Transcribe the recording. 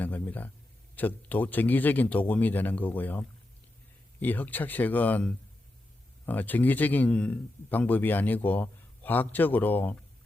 겁니다. 즉 전기적인 도금이 되는 거고요. 이 흡착색은 전기적인 방법이 아니고 화학적으로.